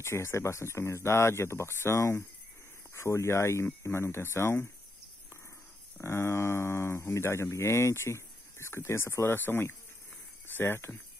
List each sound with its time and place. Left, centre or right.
0.0 s speech: left
6.0 s speech: left